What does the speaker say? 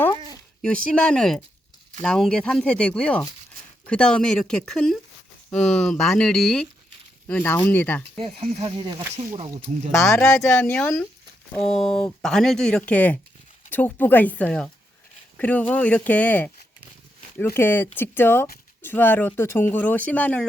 요 씨마늘 나온 게 3세대고요. 그 다음에 이렇게 큰 마늘이 나옵니다. 3, 4세대가 최고라고 종자. 말하자면 마늘도 이렇게 족보가 있어요. 그리고 이렇게 직접 주화로 또 종구로 씨마늘로.